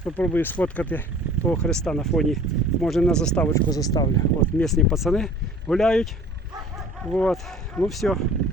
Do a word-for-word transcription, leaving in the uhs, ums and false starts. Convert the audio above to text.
Попробую сфоткати того хреста на фоні. Може, на заставочку заставлю. От місні пацани гуляють. Вот. Ну все.